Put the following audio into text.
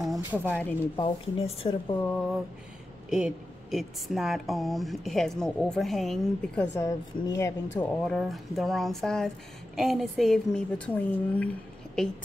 provide any bulkiness to the book. It's not, it has no overhang because of me having to order the wrong size, and it saved me between $8